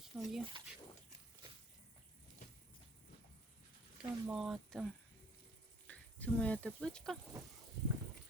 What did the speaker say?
Мої томати. Це моя тепличка.